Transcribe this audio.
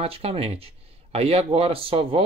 Automaticamente. Aí agora só volta.